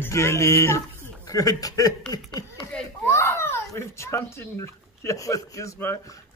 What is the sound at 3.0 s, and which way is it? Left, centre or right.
Speech, left.